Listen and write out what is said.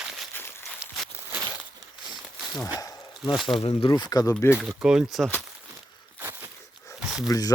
No, nasza wędrówka dobiega końca. Zbliżamy.